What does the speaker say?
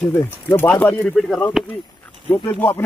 मैं बार बार ये रिपीट कर रहा हूँ क्योंकि दोस्तों वो अपने।